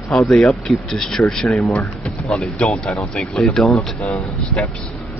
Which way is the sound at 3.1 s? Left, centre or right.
Centre.